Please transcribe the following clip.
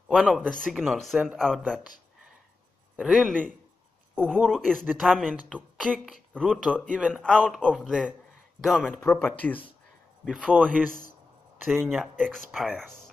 One of the signals sent out that really Uhuru is determined to kick Ruto even out of the government properties before his tenure expires.